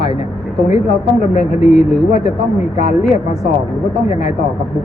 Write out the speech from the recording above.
เนี่ยตรงนี้เราต้องดำเนินคดีหรือว่าจะต้องมีการเรียกมาสอบหรือว่าต้องยังไงต่อกับบุค